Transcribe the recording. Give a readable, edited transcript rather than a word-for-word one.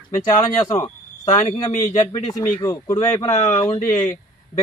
మేము ఛాలెంజ్ చేస్తున్నాం. స్థానికంగా మీ జడ్పీటీసీ మీకు కుడివైపున ఉండి.